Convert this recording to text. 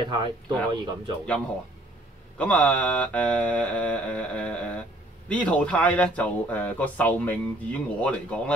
胎都可以咁做。任何。咁啊呢套胎咧就個壽命以我嚟講咧。